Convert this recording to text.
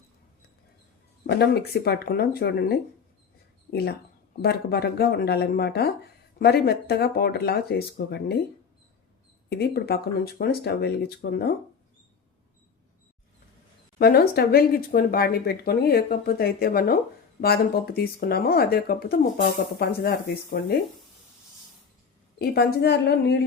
మనం మిక్సీ పట్టుకున్నాం చూడండి, ఇలా బరక బరకగా ఉండాలన్నమాట. మరి మెత్తగా పౌడర్ లాగా చేసుకోకండి. ఇది ఇప్పుడు పక్కన ఉంచుకొని స్టవ్ వెలిగించుకుందాం. మనం స్టవ్ వెలిగించుకొని బాండి పెట్టుకొని ఏ కప్పుతో అయితే మనం బాదం పప్పు తీసుకున్నామో అదే కప్పుతో 3/4 కప్పు పంచదార తీసుకోండి. ఈ పంచదారలో నీళ్ళు